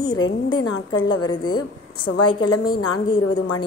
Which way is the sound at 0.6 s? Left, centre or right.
Left.